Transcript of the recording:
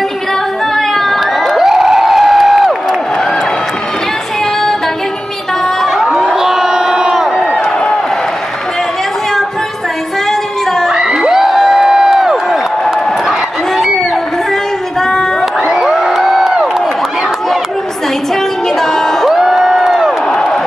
입니다. 반가워요. 안녕하세요, 나경입니다. 네, 안녕하세요. 프로미스나인 서현입니다. 안녕하세요, 여러분. 하영입니다. 안녕하세요, 프로미스나인 채영입니다.